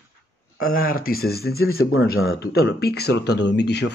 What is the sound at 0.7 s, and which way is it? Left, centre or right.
Speech, left.